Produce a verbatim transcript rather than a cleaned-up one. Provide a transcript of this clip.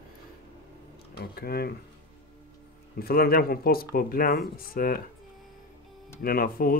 Okej. Në fillim jam kom pas problem se në na fut.